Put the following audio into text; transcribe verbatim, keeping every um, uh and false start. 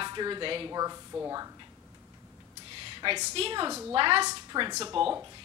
After they were formed. All right, Steno's last principle.